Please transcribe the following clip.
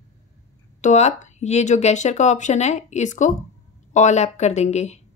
तो आप ये जो गेस्चर का ऑप्शन है इसको ऑल ऐप कर देंगे।